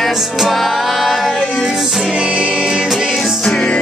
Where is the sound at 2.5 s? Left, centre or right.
Centre.